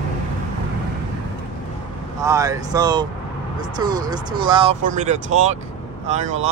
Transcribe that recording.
All right, so it's too loud for me to talk. I ain't gonna lie.